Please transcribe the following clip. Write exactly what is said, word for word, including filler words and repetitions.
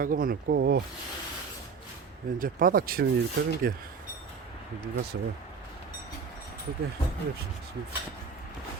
작업은 없고 이제 바닥 치는 일 그런 게 일이라서 크게 어렵지 않습니다.